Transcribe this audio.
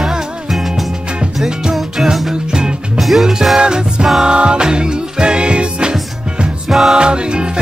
They don't tell the truth. You tell it smiling faces, smiling.